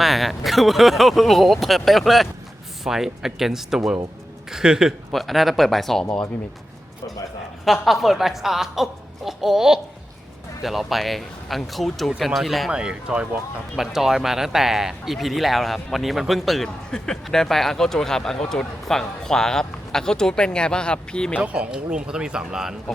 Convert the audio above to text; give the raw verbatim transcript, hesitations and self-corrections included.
มากฮะคือโอ้โห เปิดเต็มเลย Fight Against the World คือเปิดน่าจะเปิดบ่ายสองมาวะพี่มิก เปิดบ่ายสาม เปิดบ่ายสามโอ้โห เดี๋ยวเราไป Uncle Jude กันที่แรก ใหม่จอยวอล์กครับ บัตรจอยมาตั้งแต่ EP ที่แล้วนะครับ วันนี้มันเพิ่งตื่น เดินไป Uncle Jude ครับ Uncle Jude ฝั่งขวาครับ Uncle Jude เป็นไงบ้างครับพี่มิก เจ้าของ Oak Room เขาจะมี สาม ร้าน